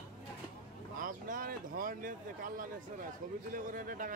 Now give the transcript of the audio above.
আপনার ধর নিচ্ছে, কাল্লা নিচ্ছে না, ছবি তুলে করে টাকা।